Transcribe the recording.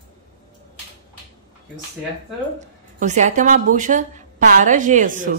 E o certo... O certo é uma bucha para gesso.